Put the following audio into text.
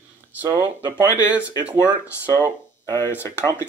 So the point is, it works. So it's a complicated.